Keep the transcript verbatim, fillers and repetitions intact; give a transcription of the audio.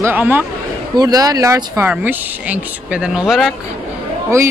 Ama burada large varmış en küçük beden olarak. O